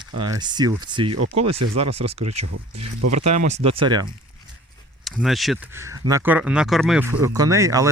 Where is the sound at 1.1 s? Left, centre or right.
Right.